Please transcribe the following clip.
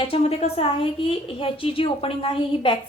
याच्यामध्ये कसं आहे की ह्याची जी ओपनिंग आहे ही बॅक.